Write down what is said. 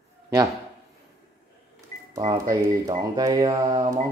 Nha. Và tùy chọn cái món.